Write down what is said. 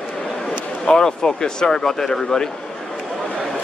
Autofocus, sorry about that, everybody.